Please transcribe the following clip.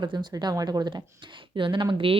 சொல்லிட்டு அவங்கள்ட்ட கொடுத்துட்டேன். இது வந்து நம்ம கிரேவி.